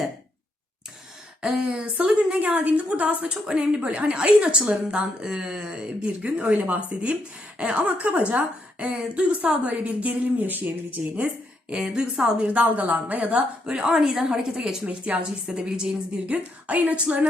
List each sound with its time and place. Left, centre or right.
1.4 s a woman's voice: centre; by 11.0 s right
11.7 s a woman's voice: centre
12.4 s a woman's voice: right
13.7 s a woman's voice: centre
14.8 s a woman's voice: right
16.6 s a woman's voice: right